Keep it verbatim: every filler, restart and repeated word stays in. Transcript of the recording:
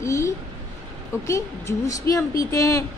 E, okay, juice भी हम पीते हैं।